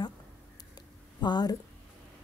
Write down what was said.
பாரு.